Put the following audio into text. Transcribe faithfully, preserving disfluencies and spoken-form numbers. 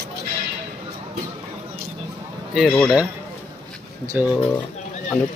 ये रोड है जो अनुप।